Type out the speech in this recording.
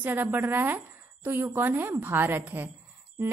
ज्यादा बढ़ रहा है, तो ये कौन है? भारत है।